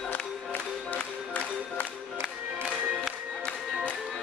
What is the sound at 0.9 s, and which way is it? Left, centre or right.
Music, left.